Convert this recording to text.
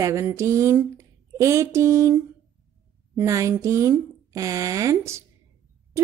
17, 18, 19 and